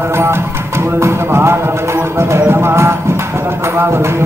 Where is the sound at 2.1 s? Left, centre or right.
Right.